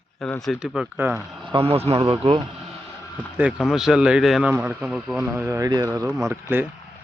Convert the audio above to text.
ಎಲ್ಲ ಸಿಟಿ ಪಕ್ಕ farm house ಮಾಡಬೇಕು ಮತ್ತು ಕಮರ್ಷಿಯಲ್ ಐಡಿಯಾ ಏನೋ ಮಾಡ್ಕೊಬೇಕು ಅನ್ನೋ ಐಡಿಯಾ ಇರೋರು ಮಾಡ್ಕೊಳ್ಳಿ.